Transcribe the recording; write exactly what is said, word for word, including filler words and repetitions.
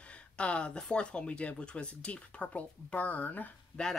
Uh, the fourth one we did, which was Deep Purple Burn, that